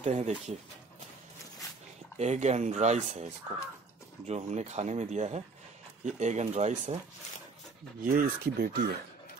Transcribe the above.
हैं देखिए, egg and rice है इसको जो हमने खाने में दिया है, ये egg and rice है। ये इसकी बेटी है।